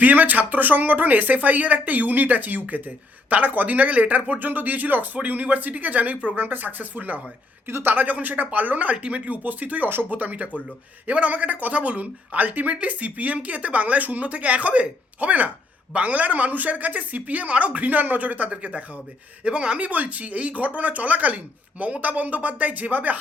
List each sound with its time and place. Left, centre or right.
0.0 s speech: right
6.3 s speech: right
7.7 s speech: right
7.9 s speech: right
17.8 s speech: right